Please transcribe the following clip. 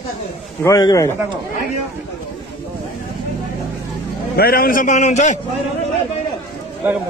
गयो कि बाहिर? बाहिर आउनु सम्भावना हुन्छ।